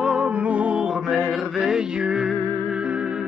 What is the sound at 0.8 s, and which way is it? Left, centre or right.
Music, centre.